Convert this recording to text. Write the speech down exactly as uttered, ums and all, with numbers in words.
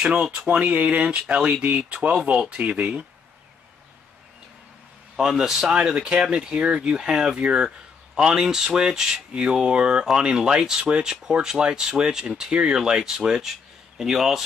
twenty-eight inch L E D twelve volt T V. On the side of the cabinet here, you have your awning switch, your awning light switch, porch light switch, interior light switch, and you also